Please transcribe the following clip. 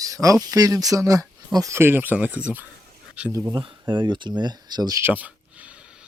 Aferin sana. Aferin sana kızım. Şimdi bunu eve götürmeye çalışacağım.